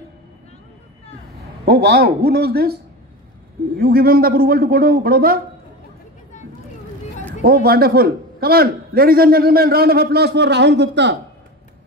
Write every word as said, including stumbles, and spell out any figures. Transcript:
Oh wow, who knows this? You give him the approval to go to Baroda? Oh, wonderful. Come on, ladies and gentlemen, round of applause for Rahul Gupta.